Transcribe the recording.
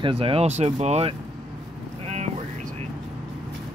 Because I also bought, where is it?